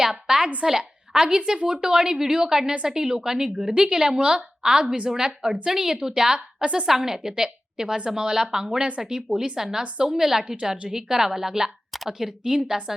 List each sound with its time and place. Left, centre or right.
0.0 s a woman's voice: centre
3.8 s a woman's voice: right
6.3 s a woman's voice: right
6.8 s a woman's voice: centre
12.4 s a woman's voice: right